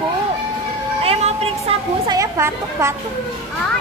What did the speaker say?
Bu, saya mau periksa, Bu, saya batuk-batuk. Oh.